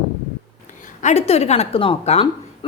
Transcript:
അടുത്തൊരു കണക്ക് നോക്കാം.